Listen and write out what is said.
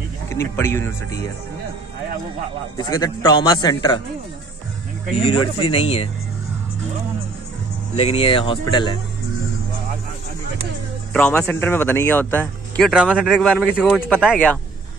कितनी बड़ी यूनिवर्सिटी है। इसे कहते हैं trauma centre. University नहीं है लेकिन ये हॉस्पिटल है। ट्रॉमा सेंटर में पता नहीं क्या होता है। क्यों ट्रॉमा सेंटर के बारे में किसी को कुछ पता है क्या?